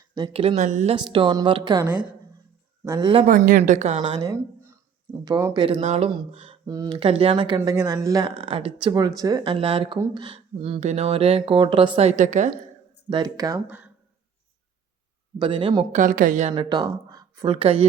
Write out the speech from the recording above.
നെക്കിൽ നല്ല സ്റ്റോൺ വർക്കാണ്. നല്ല ഭംഗിയുണ്ട് കാണാൻ. ഇപ്പോൾ പെരുന്നാളും കല്യാണമൊക്കെ ഉണ്ടെങ്കിൽ നല്ല അടിച്ച് പൊളിച്ച് എല്ലാവർക്കും പിന്നെ ഒരേ കോട്ട് ഡ്രസ്സായിട്ടൊക്കെ ധരിക്കാം. അപ്പോൾ ഇതിന് മുക്കാൽ കൈയാണ് കേട്ടോ, ഫുൾ കൈ.